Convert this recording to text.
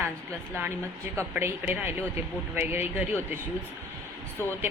Dance क्लासला आणि मग जे कपडे इकडे राहिले होते, बूट वगैरे घरी होते, शूज, सो ते.